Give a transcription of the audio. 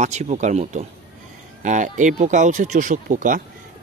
মাছি পোকার মতো। এই পোকা হচ্ছে চোষক পোকা।